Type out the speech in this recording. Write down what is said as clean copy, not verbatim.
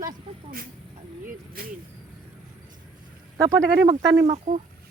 Dapat kani magtanim ako.